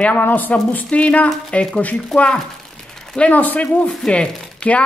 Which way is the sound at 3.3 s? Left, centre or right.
Left.